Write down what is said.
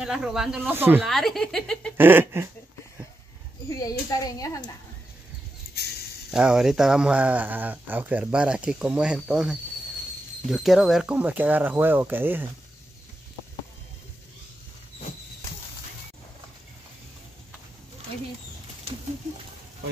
La robando en los solares. Y de ahí estar en esa nada. Ah, ahorita vamos a observar aquí cómo es entonces. Yo quiero ver cómo es que agarra juego, que dicen. Pues sí.